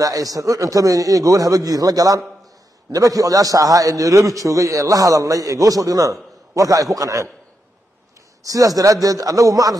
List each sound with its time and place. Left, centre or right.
0.0 s a man's voice: right
8.5 s a man's voice: right